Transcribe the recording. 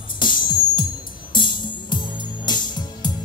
(no speech)